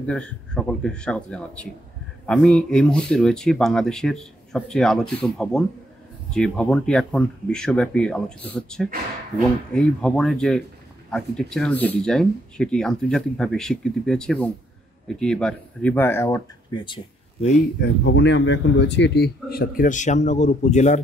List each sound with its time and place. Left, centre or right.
0.0 s speech: centre; by 17.6 s left
17.8 s speech: left